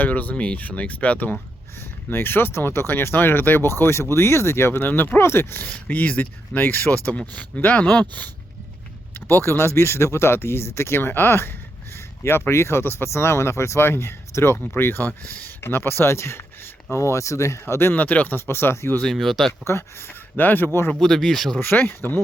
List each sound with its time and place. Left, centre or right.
0.0 s speech: left
5.6 s speech: centre
19.0 s speech: centre
19.6 s speech: left
21.0 s speech: centre
21.6 s speech: left